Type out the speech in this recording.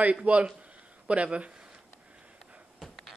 Right, well, whatever.